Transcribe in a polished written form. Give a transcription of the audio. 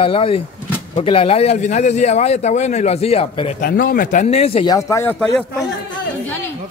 Gladys. Porque la Gladys al final decía, vaya, está bueno, y lo hacía. Pero esta no, me está necia, ya está, ya está, ya está.